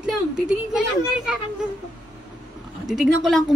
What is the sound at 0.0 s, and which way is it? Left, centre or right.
Speech, centre.